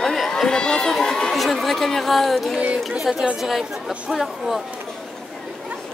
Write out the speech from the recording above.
Ouais, mais la première fois que je vois une vraie caméra qui passe à la télé en direct. La première fois.